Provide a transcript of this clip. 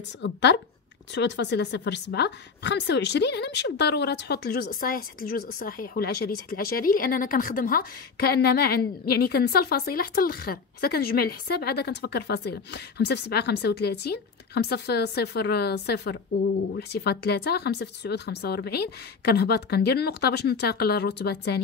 الضرب 9.07 في 25. هنا ماشي بالضرورة تحط الجزء الصحيح تحت الجزء الصحيح والعشري تحت العشري، لأن أنا كنخدمها كأنما يعني كنسى الفاصلة حتى الآخر، حتى كنجمع الحساب عاد كنتفكر فاصلة. 5 في 7 35، 5 في 0 0 والاحتفاظ 3، 5 في 9 45. كنهبط كندير النقطة باش ننتقل للرتبه الثانية.